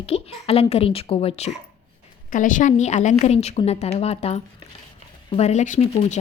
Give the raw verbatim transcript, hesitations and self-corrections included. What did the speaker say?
అలంకరించుకోవచ్చు. కలశాన్ని అలంకరించుకున్న తర్వాత వరలక్ష్మి పూజ.